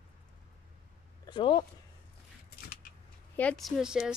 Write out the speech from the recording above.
So. Jetzt müsste es.